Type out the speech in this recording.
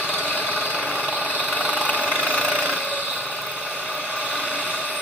(no speech)